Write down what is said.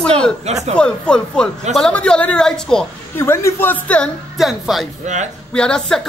Full, full, full. But let me give you the right score. He went the first 10, 10-5. Right. We had a second.